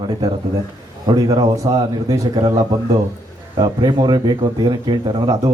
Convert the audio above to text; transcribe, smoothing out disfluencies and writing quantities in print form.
ನಡೀತಾ ಇರುತ್ತದೆ. ನೋಡಿ, ಈ ಥರ ಹೊಸ ನಿರ್ದೇಶಕರೆಲ್ಲ ಬಂದು ಪ್ರೇಮ್ ಅವರೇ ಬೇಕು ಅಂತ ಏನಕ್ಕೆ ಕೇಳ್ತಾರೆ ಅಂದ್ರೆ ಅದು.